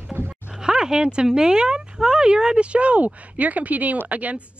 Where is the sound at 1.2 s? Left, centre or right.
Centre.